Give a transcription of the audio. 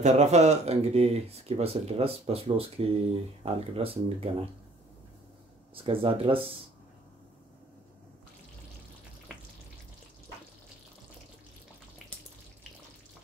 በተረፈ እንግዲህ እስኪበስል ድረስ፣ በስሎ እስኪአልቅ ድረስ እንገናኝ። እስከዛ ድረስ።